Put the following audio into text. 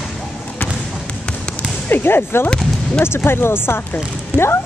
Pretty good, Philip. You must have played a little soccer. No?